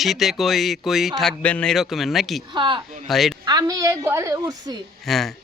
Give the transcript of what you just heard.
শীতে কই কই থাকবেন না এরকমের নাকি? হ্যাঁ। হ্যাঁ। আমি এই ঘরে উঠছি। হ্যাঁ।